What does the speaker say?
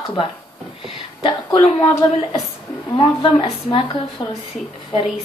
أكبر. تأكل معظم أسماك.